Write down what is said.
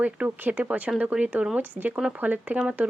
একটু খেতে পছন্দ করি তরমুজ, যে কোনো ফলের থেকে আমার।